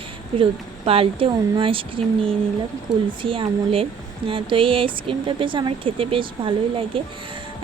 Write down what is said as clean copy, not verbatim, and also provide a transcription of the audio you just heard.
ফেরত পাল্টে অন্য আইসক্রিম নিয়ে নিলাম, কুলফি আমুলের। তো এই আইসক্রিমটা বেশ আমার খেতে বেশ ভালোই লাগে।